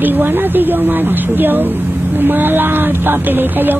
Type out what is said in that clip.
Marihuana si yo nomás la papeleta yo.